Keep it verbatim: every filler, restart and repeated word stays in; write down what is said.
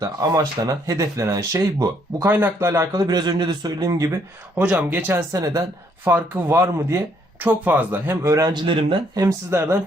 Amaçlanan, hedeflenen şey bu. Bu kaynakla alakalı biraz önce de söylediğim gibi hocam geçen seneden farkı var mı diye çok fazla hem öğrencilerimden hem sizlerden.